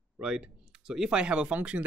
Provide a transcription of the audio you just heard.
Right? So if I have a function